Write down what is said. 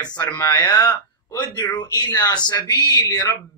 फरमाया, उदउ इला सबील।